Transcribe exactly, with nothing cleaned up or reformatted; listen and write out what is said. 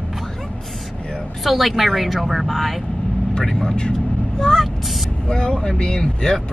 What? Yeah. So like my Range Rover buy. Pretty much. What? Well, I mean, yeah.